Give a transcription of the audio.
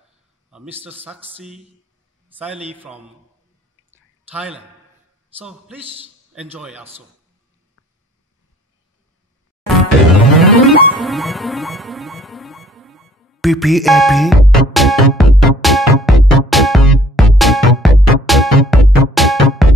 Mr. Saksi Saili from Thailand. So please enjoy also. PPAP.